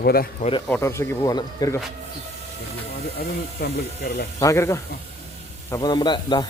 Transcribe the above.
അപ്പോൾ അതാ ഒരു ഓട്ടോറിക്ഷയ്ക്ക് പോവാണ്. കയറിക്കോ. ആ, കയറിക്കോ. അപ്പോൾ നമ്മുടെ ഇതാ.